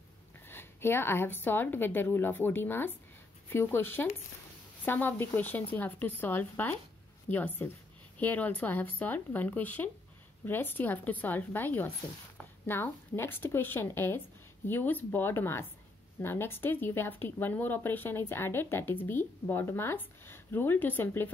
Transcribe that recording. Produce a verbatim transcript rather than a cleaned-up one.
Here I have solved with the rule of O D M A S few questions. Some of the questions you have to solve by yourself. Here also I have solved one question. Rest you have to solve by yourself. Now next question is use BODMAS. Now next is you have to, one more operation is added, that is B, BODMAS rule to simplify.